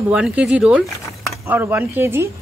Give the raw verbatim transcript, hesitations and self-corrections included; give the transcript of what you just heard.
One K G roll और one के जी।